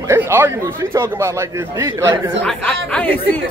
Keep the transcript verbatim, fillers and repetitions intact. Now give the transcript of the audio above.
It's arguable. She talking about like it's deep, like it's, I, I, I ain't see it.